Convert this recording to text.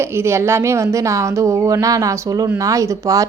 இது எல்லாமே வந்து நான் வந்து ஒவ்வொன்றா நான் சொல்லணுன்னா இது பார்ட்.